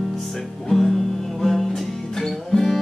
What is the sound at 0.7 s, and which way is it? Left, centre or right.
Music, centre.